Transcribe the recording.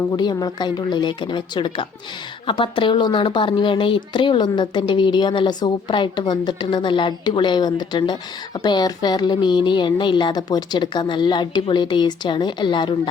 കൂടി നമ്മൾക്ക് അതിന്റെ ഉള്ളിലേക്ക് തന്നെ വെച്ചെടുക്കാം. അപ്പോൾ അത്രയേ ഉള്ളൂ എന്നാണ് പറഞ്ഞു വേണേ. ഇത്രയേ ഉള്ളൂ ഇന്നത്തെ എന്റെ വീഡിയോ. നല്ല സൂപ്പറായിട്ട് വന്നിട്ടുണ്ട്, നല്ല അടിപൊളിയായി വന്നിട്ടുണ്ട്. അപ്പോൾ എയർ ഫെയറിൽ മീൻ എണ്ണ ഇല്ലാതെ പൊരിച്ചെടുക്കാൻ നല്ല അടിപൊളി ടേസ്റ്റാണ്. എല്ലാവരും.